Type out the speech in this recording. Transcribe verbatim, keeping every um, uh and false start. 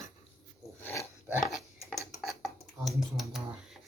Of, beh. Ağzım sulandı ha.